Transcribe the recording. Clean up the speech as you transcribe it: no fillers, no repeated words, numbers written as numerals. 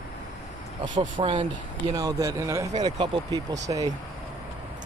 A friend, you know, that, and I've had a couple people say,